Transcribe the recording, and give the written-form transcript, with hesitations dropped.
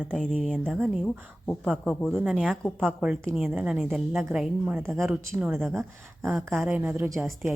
ಇದ್ದೀವಿ ಅಂದಾಗ ನೀವು ಉಪ್ಪು ಹಾಕ್ಕೋಬೋದು. ನಾನು ಯಾಕೆ ಉಪ್ಪು ಹಾಕ್ಕೊಳ್ತೀನಿ ಅಂದರೆ, ನಾನು ಇದೆಲ್ಲ ಗ್ರೈಂಡ್ ಮಾಡಿದಾಗ ರುಚಿ ನೋಡಿದಾಗ ಖಾರ ಏನಾದರೂ ಜಾಸ್ತಿ.